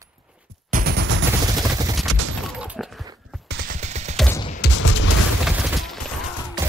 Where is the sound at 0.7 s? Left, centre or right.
Right.